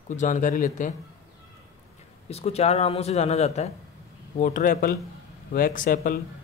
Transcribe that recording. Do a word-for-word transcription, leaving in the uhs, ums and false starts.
कुछ जानकारी लेते हैं। इसको चार नामों से जाना जाता है: water Apple, wax Apple.